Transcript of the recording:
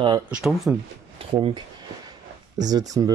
Stumpfentrunk sitzen.